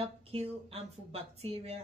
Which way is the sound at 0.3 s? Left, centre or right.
Right.